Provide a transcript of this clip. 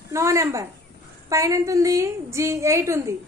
No number. పైన ఎంత ఉంది? 8 ఉంది.